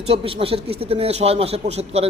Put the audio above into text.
24 মাসের কিস্তিতে নিয়ে 6 মাসে পরিশোধ করেন।